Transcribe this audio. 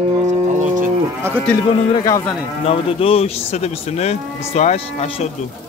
Ако телефон номера гап занед. 92 629 28 82.